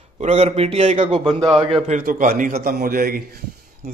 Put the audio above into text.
और अगर पीटीआई का कोई बंदा आ गया फिर तो कहानी ख़त्म हो जाएगी।